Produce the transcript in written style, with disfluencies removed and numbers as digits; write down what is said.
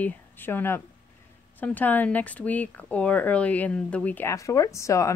Showing up sometime next week or early in the week afterwards, so I'm